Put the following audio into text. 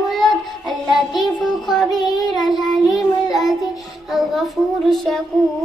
اللطيف الخبير الحليم العزيز الغفور الشكور.